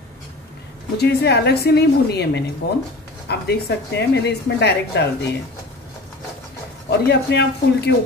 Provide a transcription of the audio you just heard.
मुझे इसे अलग से नहीं भूनी है मैंने गोंद, आप देख सकते हैं मैंने इसमें डायरेक्ट डाल दी है और ये अपने आप फूल के।